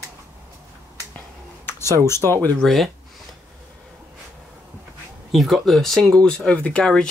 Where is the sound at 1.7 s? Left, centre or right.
Left.